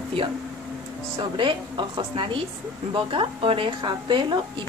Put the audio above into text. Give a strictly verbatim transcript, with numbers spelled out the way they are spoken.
Sobre ojos, nariz, boca, oreja, pelo y